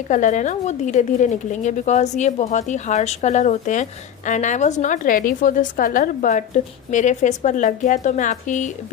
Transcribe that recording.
Colour है ना वो धीरे धीरे निकलेंगे because ये बहुत ही हार्श कलर होते हैं and I was not ready for this colour, but मेरे फेस पर लग गया तो मैं आपकी।